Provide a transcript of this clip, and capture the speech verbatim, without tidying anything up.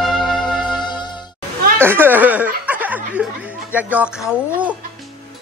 อยากหยอกเขา